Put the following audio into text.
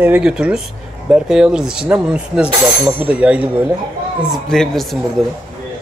Eve götürürüz. Berkay'ı alırız içinden. Bunun üstünde zıplarsın. Bak bu da yaylı böyle. Zıplayabilirsin burada da.